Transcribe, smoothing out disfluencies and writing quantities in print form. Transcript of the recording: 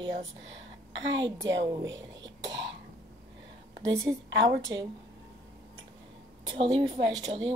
Videos. I don't really care. But this is hour 2. Totally refreshed, totally.